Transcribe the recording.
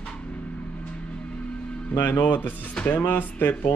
Най-новата система Step.